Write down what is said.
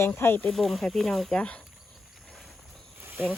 งไทยไปบ่มค่ะพี่น้องจ้ะ แตง